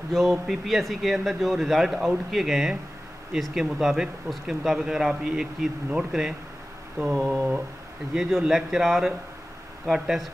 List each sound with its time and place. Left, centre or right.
0.1 s speech: centre
8.1 s speech: centre